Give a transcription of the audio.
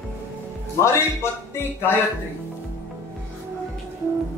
મારી પત્ની ગાયત્રી.